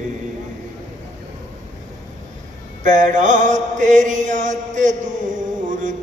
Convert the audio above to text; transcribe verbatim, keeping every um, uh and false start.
पैड़ां तेरियां ते दूर।